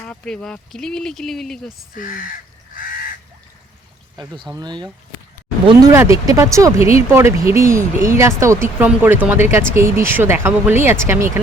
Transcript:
বাপরে বাপ, কিলিবিলি কিলিবিলি করছে। একটু সামনে যাও। বন্ধুরা দেখতে পাচ্ছ, ভেরির পর ভেরির এই রাস্তা অতিক্রম করে তোমাদের কাছে এই দৃশ্য দেখাবো বলেই আজকে আমি এখানে।